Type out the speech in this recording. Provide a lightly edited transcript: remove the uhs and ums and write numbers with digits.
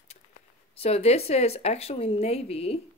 So this is actually navy.